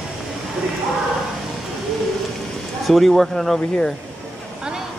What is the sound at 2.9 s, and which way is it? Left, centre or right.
Speech, centre.